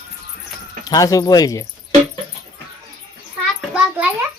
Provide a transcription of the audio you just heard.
હા, શું બોલજે. પાક પાક લાયા.